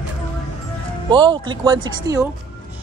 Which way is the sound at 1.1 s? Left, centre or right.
Centre.